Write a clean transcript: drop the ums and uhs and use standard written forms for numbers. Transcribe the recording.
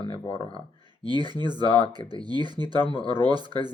Ворога. Їхні закиди, їхні там розказні.